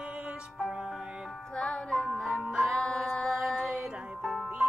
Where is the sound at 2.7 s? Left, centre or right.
Centre.